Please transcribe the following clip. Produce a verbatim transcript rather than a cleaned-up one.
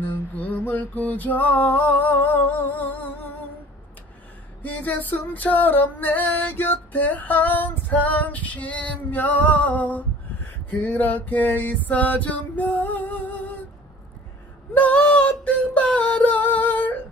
꿈을 꾸죠. 이제 숨처럼 내 곁에 항상 쉬며 그렇게 있어주면 nothing better.